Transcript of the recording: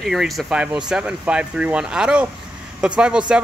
You can reach the 507-531-AUTO. That's 507.